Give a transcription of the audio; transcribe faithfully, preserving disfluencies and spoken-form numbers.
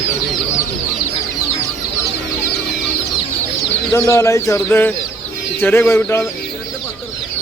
ഇതെന്താ വില ഈ ചെറുത്? ഈ ചെറിയ കോഴിക്കുട്ടികൾ?